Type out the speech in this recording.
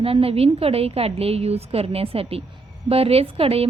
नवीन कढई काढले यूज करण्यासाठी. बरेच कढई.